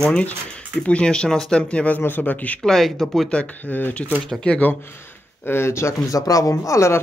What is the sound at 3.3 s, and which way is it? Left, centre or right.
Speech, centre.